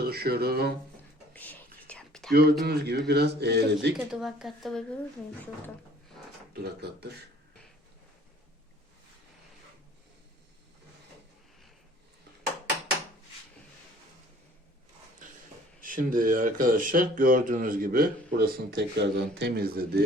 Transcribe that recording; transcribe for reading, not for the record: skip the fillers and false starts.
Çalışıyorum. Bir şey diyeceğim. Bir dakika. Gördüğünüz gibi biraz eğledik. Bir dakika duraklattırabilir miyim şuradan? Duraklattır. Şimdi arkadaşlar gördüğünüz gibi burasını tekrardan temizledik.